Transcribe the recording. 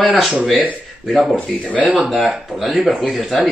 Vayan a absorber, voy a ir a por ti, te voy a demandar por daños y perjuicios, tal.